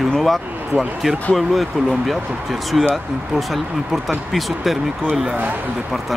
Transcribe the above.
Uno va a cualquier pueblo de Colombia, cualquier ciudad, no importa el piso térmico del departamento.